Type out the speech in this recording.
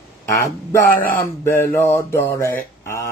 Agbára ń bẹ lọ́dọ̀ rẹ̀.